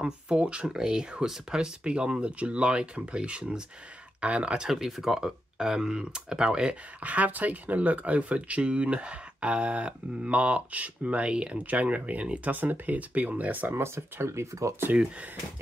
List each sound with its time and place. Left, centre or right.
0.0 s speech: right
4.6 s speech: centre; by 13.7 s right
13.7 s speech: right